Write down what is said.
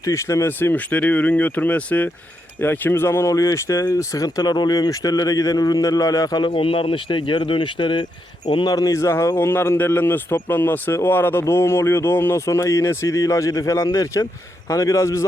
İşlemesi, müşteriye ürün götürmesi, ya kimi zaman oluyor işte sıkıntılar oluyor müşterilere giden ürünlerle alakalı, onların işte geri dönüşleri, onların izahı, onların derlenmesi, toplanması, o arada doğum oluyor, doğumdan sonra iğnesiydi, ilacıydı falan derken hani biraz bir